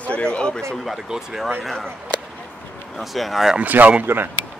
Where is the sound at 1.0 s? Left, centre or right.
Centre.